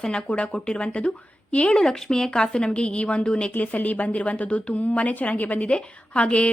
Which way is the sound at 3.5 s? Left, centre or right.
Left.